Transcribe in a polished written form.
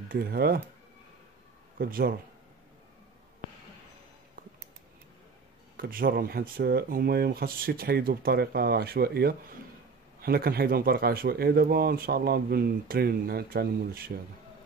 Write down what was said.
ديرها كتجرهم حيت هما ما خاصش يتحيدوا بطريقة عشوائية، حنا كنحيدوهم بطريقة عشوائية. دابا ان شاء الله بنترين نتعلموا هادشي هذا.